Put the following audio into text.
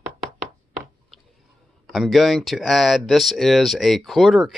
I'm going to add, this is a 1/4